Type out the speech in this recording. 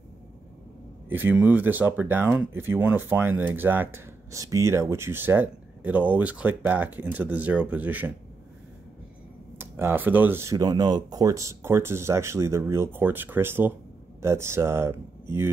If you move this up or down, if you want to find the exact speed at which you set, it'll always click back into the zero position. For those who don't know, quartz is actually the real quartz crystal that's used.